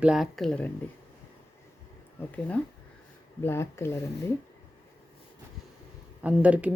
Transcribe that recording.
Black colour అండి. ఓకేనా? Black colour అండి. అందరికీ.